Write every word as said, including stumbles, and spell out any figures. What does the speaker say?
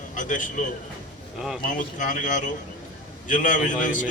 అధ్యక్షులు మహమూద్ ఖాన్ గారు, జిల్లా విజిలెన్స్.